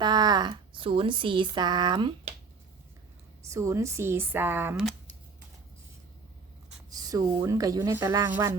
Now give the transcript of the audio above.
ตา 043 043 0ก็อยู่ในตารางวัน